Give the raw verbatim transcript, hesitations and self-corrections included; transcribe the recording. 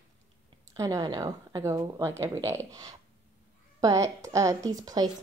I know, I know, I go like every day. But uh, these placemats.